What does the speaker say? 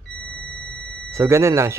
So, ganun lang siya.